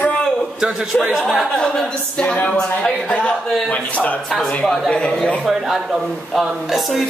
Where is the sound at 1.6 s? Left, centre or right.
Centre.